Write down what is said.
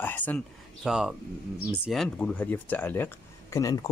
أحسن، فمزيان تقولوها لي في التعليق. كان عندكم.